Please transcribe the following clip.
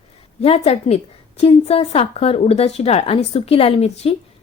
ह्या चटणीत चिंच, साखर, उडदाची डाळ आणि सुकी लाल मिरची.